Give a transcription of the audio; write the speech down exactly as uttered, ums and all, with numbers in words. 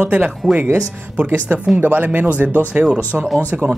No te la juegues porque esta funda vale menos de dos euros, son once con